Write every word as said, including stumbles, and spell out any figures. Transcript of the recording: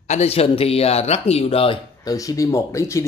Anderson thì rất nhiều đời, từ xê đê một đến xê đê.